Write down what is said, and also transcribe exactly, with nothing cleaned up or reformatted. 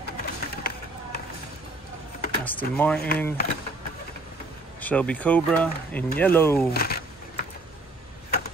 Aston Martin, Shelby Cobra in yellow.